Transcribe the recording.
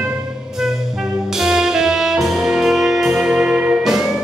(no speech)